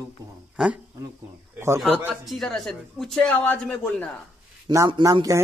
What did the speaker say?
हैं? अनूप कुमार। अच्छी तरह से ऊंचे आवाज में बोलना। नाम क्या है?